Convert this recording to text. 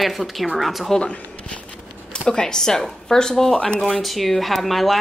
I gotta flip the camera around, so hold on. Okay, so first of all, I'm going to have my